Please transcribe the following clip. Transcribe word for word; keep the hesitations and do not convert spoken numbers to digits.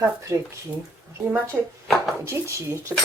Papryki. Jeżeli macie dzieci, czy